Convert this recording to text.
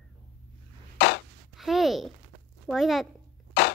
Hey, why that?